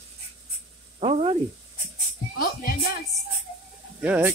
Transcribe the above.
Alrighty. Oh, there it goes. Yeah, it